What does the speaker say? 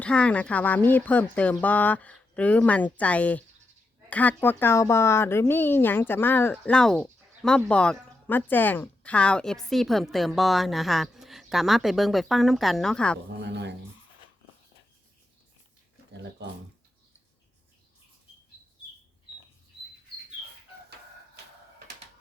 ทางนะคะ ว่ามีเพิ่มเติมบอหรือมั่นใจ คักกว่าเก่าบอหรือมีหยังจะมาเล่ามาบอกมาแจ้งข่าว FC เพิ่มเติมบอนะคะกลับมาไปเบิงไปฟังน้ำกันเนาะค่ะ ของน้อยๆนี่ แต่ละกล่อง